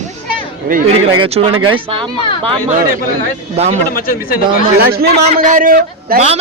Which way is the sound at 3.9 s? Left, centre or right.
Left.